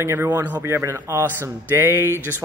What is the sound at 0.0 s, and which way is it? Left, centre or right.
Speech, right.